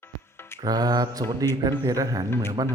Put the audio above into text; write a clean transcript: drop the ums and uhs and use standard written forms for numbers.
ครับ สวัสดีแฟนเพจอาหารเหนือบ้าน